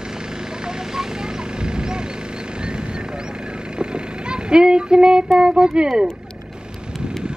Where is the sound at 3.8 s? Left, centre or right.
Right.